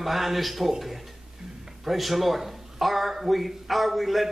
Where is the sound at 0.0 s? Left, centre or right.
Centre.